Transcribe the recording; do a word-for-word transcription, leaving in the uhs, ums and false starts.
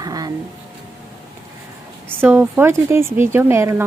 So, for today's video, meron lang.